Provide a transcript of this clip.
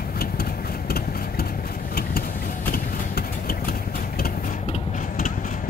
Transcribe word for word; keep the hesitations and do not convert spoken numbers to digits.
(no speech)